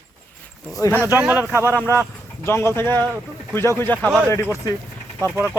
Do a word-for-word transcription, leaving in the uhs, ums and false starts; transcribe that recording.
এখানে জঙ্গলের খাবার আমরা জঙ্গল থেকে খুঁজা খুঁজা খাবার রেডি করছি। তারপরে।